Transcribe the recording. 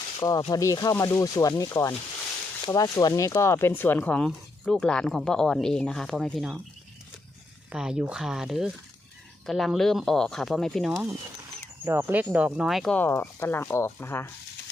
ก็พอดีเข้ามาดูสวนนี้ก่อน เพราะว่าสวนนี้ก็เป็นสวนของลูกหลานของป้าอ่อนเองนะคะพ่อแม่พี่น้อง ป่ายูคาเด้อ กำลังเริ่มออกค่ะพ่อแม่พี่น้อง ดอกเล็กดอกน้อยก็กำลังออกนะคะ